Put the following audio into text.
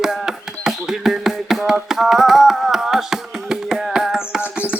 কহিলেন কথা শুনিয়া।